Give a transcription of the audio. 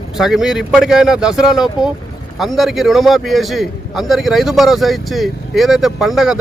మీరు ఇప్పటికైనా దసరాలోపు అందరికీ రుణమాఫీ చేసి అందరికీ రైతు భరోసా ఇచ్చి ఏదైతే పండగ.